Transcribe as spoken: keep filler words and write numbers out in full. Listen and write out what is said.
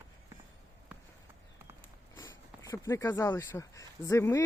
Щоб не казали, що зими.